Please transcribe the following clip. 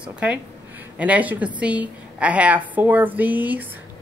Okay, and as you can see, I have 4 of these.